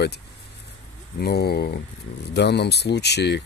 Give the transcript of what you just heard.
Но в данном случае.